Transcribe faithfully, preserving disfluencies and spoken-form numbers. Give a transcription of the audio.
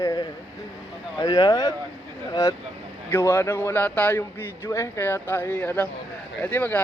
Ayan. At gawa ng wala tayong video eh, kaya tayo ano. Eh di mag